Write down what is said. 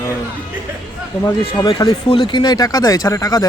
তোমার কি সবাই খালি ফুল কিনে টাকা দেয়, এছাড়া টাকা দেয়?